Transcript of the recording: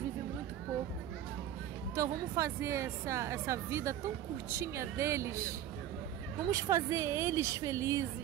Vivem muito pouco. Então vamos fazer essa vida tão curtinha deles, vamos fazer eles felizes.